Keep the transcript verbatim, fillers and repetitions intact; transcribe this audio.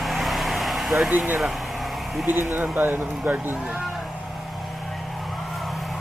Gardenia lang. Bibili na lang tayo ng gardenia.